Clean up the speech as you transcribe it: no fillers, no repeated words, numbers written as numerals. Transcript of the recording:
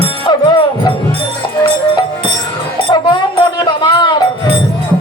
ওগো, ওগো মনিব আমার।